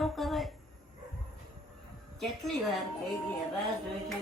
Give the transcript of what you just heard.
કરે. કેટલી વાર થઈ ગઈ, રાહ જોઈ.